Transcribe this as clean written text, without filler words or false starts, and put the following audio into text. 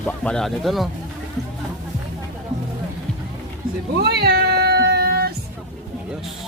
Ba pala nito, no? Sibuyas! Yes.